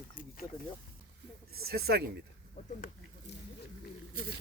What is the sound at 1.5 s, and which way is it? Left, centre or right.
Speech, right.